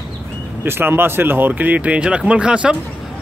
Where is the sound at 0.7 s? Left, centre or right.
Right.